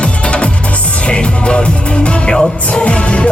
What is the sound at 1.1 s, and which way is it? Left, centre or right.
Speech, left.